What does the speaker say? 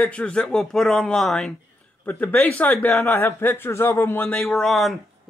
Pictures that we'll put online. But the Bayside Band, I have pictures of them when they were on.